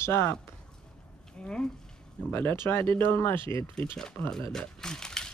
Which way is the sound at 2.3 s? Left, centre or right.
Left.